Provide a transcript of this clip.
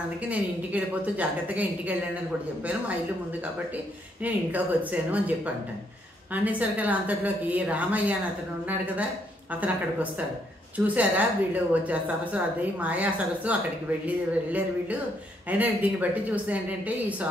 అందుకే నేను ఇంటికి వెళ్ళిపోతూ జాగ్రత్తగా ఇంటికి వెళ్ళండి అని కూడా చెప్పాను. మా ఇల్లు ముందు కాబట్టి నేను ఇంట్లోకి వచ్చాను అని చెప్పి అంటాను. అనేసరికి అంతట్లోకి రామయ్య అని అతను ఉన్నాడు కదా, అతను అక్కడికి వస్తాడు. చూసారా వీళ్ళు వచ్చే సరస్సు, అది మాయా సరస్సు, అక్కడికి వెళ్ళారు వీళ్ళు. అయినా దీన్ని బట్టి చూస్తే ఏంటంటే ఈ